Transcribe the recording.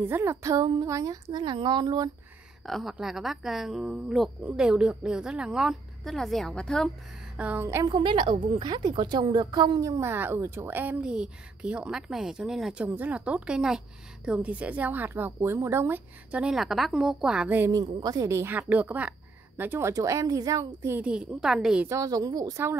Rất là thơm các bác nhá, rất là ngon luôn. Hoặc là các bác luộc cũng đều được, đều rất là ngon, rất là dẻo và thơm. Em không biết là ở vùng khác thì có trồng được không, nhưng mà ở chỗ em thì khí hậu mát mẻ cho nên là trồng rất là tốt cây này. Thường thì sẽ gieo hạt vào cuối mùa đông ấy, cho nên là các bác mua quả về mình cũng có thể để hạt được các bạn. Nói chung ở chỗ em thì gieo thì cũng toàn để cho giống vụ sau.